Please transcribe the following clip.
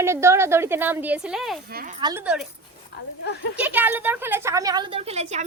মানে দৌড়াদৌড়িতে নাম দিয়েছিলে? হ্যাঁ, আলু দৌড়ে। কে কে আলু দৌড় খেলেছে? আমি আলু দৌড় খেলেছি। আমি।